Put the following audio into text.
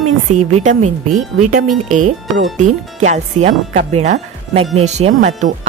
Vitamin C, vitamin B, vitamin A, protein, calcium, ಕಬ್ಬಿಣ, magnesium ಮತ್ತು